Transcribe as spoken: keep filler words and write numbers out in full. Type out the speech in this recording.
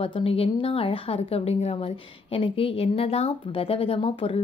பார்த்தோன்னே என்ன அழகாக இருக்குது அப்படிங்கிற மாதிரி. எனக்கு என்ன தான் வித விதமாக பொருள்.